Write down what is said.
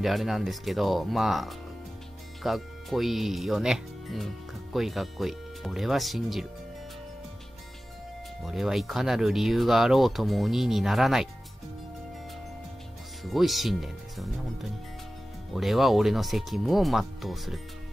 であれなんですけど、まあ、かっこいいよね。うん、かっこいいかっこいい。俺は信じる。俺はいかなる理由があろうとも鬼にならない。すごい信念ですよね、本当に。俺は俺の責務を全うする。